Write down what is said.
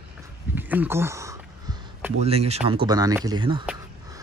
इनको बोल देंगे शाम को बनाने के लिए, है ना।